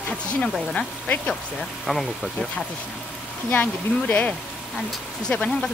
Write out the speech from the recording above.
다 드시는 거예요, 이거는. 뺄 게 없어요. 까만 것까지요? 네, 다 드시는 거예요. 그냥 이제 민물에 한 두세 번 헹궈서.